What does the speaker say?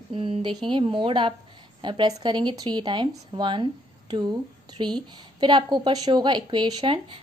देखेंगे मोड आप प्रेस करेंगे 3 टाइम्स, 1 2 3, फिर आपको ऊपर शो होगा इक्वेशन।